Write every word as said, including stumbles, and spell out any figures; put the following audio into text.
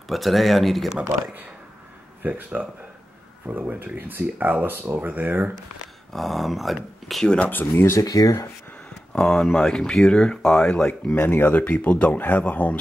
But today I need to get my bike fixed up for the winter. You can see Alice over there. Um, I'm queuing up some music here on my computer. I, like many other people, don't have a home